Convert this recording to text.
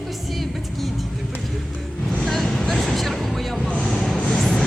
Усі батьки і діти, повірте. Вона в першу чергу моя мама. Це все.